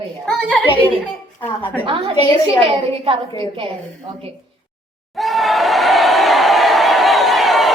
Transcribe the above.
ആ, അതെ. ആ, ദേഷ്യം കയറി, കറക്റ്റ് കയറി. ഓക്കെ.